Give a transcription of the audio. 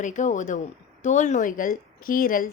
குறைக்க உதவும். தோல் நோய்கள், கீறல்.